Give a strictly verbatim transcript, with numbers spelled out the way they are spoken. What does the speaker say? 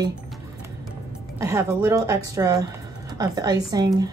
I have a little extra of the icing.